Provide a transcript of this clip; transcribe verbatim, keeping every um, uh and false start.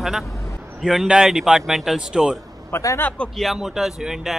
है ना। Hyundai departmental store, पता है ना आपको, किया मोटर्स, Hyundai।